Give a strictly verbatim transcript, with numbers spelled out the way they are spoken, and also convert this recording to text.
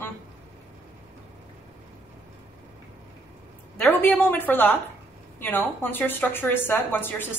Mm. There will be a moment for that, you know, once your structure is set, once your system